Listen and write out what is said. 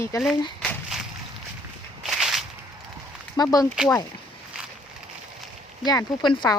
นี่ก็เลย มาเบิ่งกล้วย ย่านผู้เพิ่นเฝ้า